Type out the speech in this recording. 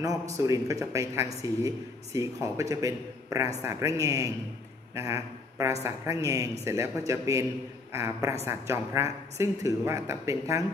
นอกสุรินทร์ก็จะไปทางสีขอก็จะเป็นปราสาทระแงงนะฮะปราสาทระแงงเสร็จแล้วก็จะเป็นปราสาทจอมพระซึ่งถือว่าเป็นทั้ง